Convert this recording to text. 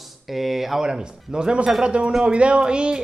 Ahora mismo. Nos vemos al rato en un nuevo video y